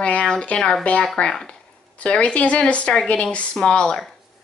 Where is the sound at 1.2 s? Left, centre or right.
Left.